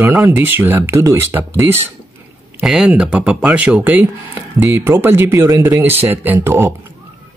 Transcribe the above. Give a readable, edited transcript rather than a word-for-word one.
Turn on this, you'll have to do is tap this and the pop-up are show, okay? The profile GPU rendering is set and to off.